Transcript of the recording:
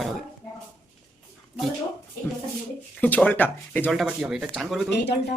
হবে। জলটা, এই জলটা আবার কি হবে? এটা চান করবে তুমি? এই জলটা।